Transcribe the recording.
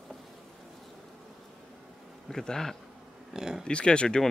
Look at that. Yeah. These guys are doing